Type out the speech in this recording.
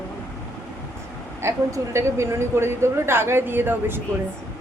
এখন চুলটাকে বিনুনি করে দিতে বলে আগায় দিয়ে দাও বেশি করে।